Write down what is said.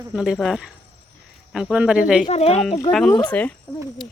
নদীর পার। আমি পুরান বাড়ির বাগান বুনছে।